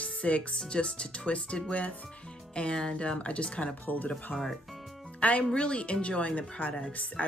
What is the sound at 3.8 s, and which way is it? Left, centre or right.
Speech, left.